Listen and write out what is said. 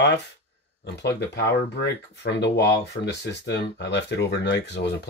Off, unplug the power brick from the wall, from the system. I left it overnight because I wasn't